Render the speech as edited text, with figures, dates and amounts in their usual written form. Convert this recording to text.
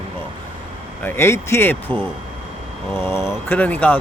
거. ATF, 그러니까.